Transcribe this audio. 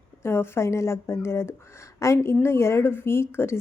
ಫೈನಲಾಗಿ ಬಂದಿರೋದು. ಆ್ಯಂಡ್ ಇನ್ನು 2 ವೀಕ್.